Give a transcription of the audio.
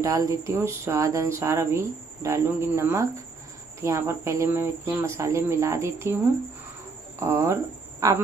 डाल देती हूँ स्वाद अनुसार, अभी डालूंगी नमक। तो यहाँ पर पहले मैं इतने मसाले मिला देती हूँ और अब।